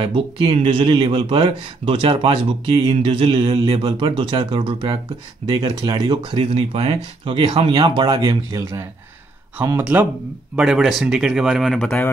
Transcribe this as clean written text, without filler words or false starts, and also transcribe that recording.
Bookie individually level पर 2-4-5 bookie individual level पर 2-4 करोड़ रुपया देकर खिलाड़ी को खरीद नहीं पाए, क्योंकि हम यहाँ बड़ा गेम खेल रहे हैं। हम मतलब बड़े बड़े सिंडिकेट के बारे में मैंने बताया।